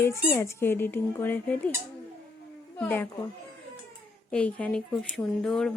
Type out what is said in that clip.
আজকে এডিটিং করে ফেলি। দেখো এইখানে খুব সুন্দর।